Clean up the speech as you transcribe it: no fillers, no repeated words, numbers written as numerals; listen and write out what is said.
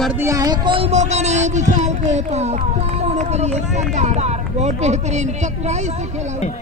कर दिया है, कोई मौका नहीं विशाल के पास। 4 रनों के लिए शानदार और बेहतरीन चतुराई से खेला।